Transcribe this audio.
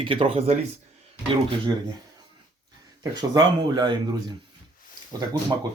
Тільки трохи заліз, і руки жирні. Так що замовляємо, друзі. Отаку смакоту.